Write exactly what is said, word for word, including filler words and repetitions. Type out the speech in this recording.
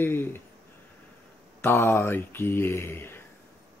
Tāiki e.